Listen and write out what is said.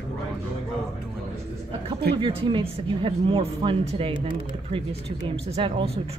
We're on a roll of doing that. A couple of your teammates said you had more fun today than the previous two games. Is that also true?